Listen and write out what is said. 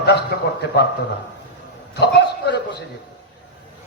বরদাস্ত করতে পারত না, ধপাস করে বসে যেত।